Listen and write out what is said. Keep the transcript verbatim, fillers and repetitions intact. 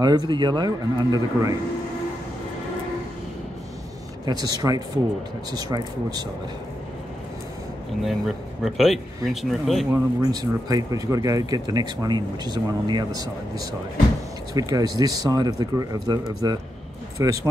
Over the yellow and under the green. That's a straightforward. That's a straightforward side. And then re repeat, rinse and repeat. Oh, well, rinse and repeat, but you've got to go get the next one in, which is the one on the other side, this side. So it goes this side of the of the of the first one.